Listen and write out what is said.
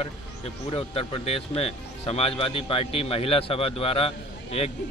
कि पूरे उत्तर प्रदेश में समाजवादी पार्टी महिला सभा द्वारा एक